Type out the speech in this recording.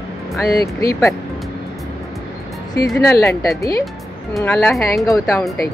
అది creeper seasonal అంటది, అలా హ్యాంగ్ అవుతూ ఉంటాయి.